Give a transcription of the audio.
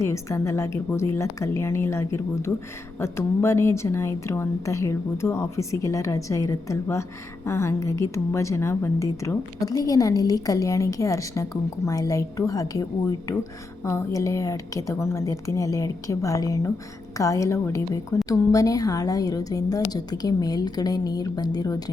ದೇವಸ್ಥಾನದಲ್ಲಾಗಿರ್ಬೋದು ಇಲ್ಲ ಕಲ್ಯಾಣಿಲಾಗಿರ್ಬೋದು ತುಂಬಾ ಜನ ಇದ್ದರು ಅಂತ ಹೇಳ್ಬೋದು. ಆಫೀಸಿಗೆಲ್ಲ ರಜೆ ಇರುತ್ತಲ್ವ, ಹಾಗಾಗಿ ತುಂಬ ಜನ ಬಂದಿದ್ದರು. ಮೊದಲಿಗೆ ನಾನಿಲ್ಲಿ ಕಲ್ಯಾಣಿಗೆ ಅರಿಶಿನ ಕುಂಕುಮ ಎಲ್ಲ ಇಟ್ಟು, ಹಾಗೆ ಹೂ ಇಟ್ಟು, ಎಲೆ ಅಡಿಕೆ ತೊಗೊಂಡು ಬಂದಿರ್ತೀನಿ. ಎಲೆ ಅಡಿಕೆ, ಬಾಳೆಹಣ್ಣು, ಕಾಯೆಲ್ಲ ಹೊಡಿಬೇಕು. ತುಂಬಾ ಆಳ ಇರೋದ್ರಿಂದ, ಜೊತೆಗೆ ಮೇಲ್ಗಡೆ ನೀರು ಬಂದಿರೋದ್ರಿಂದ.